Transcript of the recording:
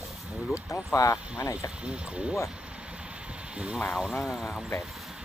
Lút tấn pha, máy này chắc cũng cũ rồi, nhìn màu nó không đẹp.